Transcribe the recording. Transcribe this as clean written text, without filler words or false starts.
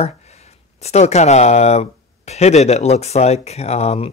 Still kind of pitted, it looks like.